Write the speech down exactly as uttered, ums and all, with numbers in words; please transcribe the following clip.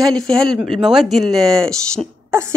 اللي فيها المواد ديال.